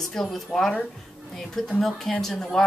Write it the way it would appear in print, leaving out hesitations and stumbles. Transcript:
Filled with water, and you put the milk cans in the water.